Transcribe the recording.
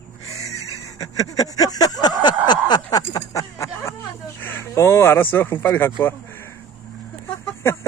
어, 알았어. 그럼 빨리 갖고 와.